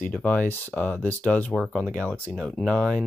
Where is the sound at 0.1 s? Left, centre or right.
Centre.